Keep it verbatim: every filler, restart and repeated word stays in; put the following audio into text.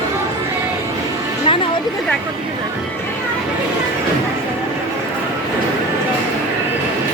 না না, ওদিকে দেখ, ওদিকে দেখ।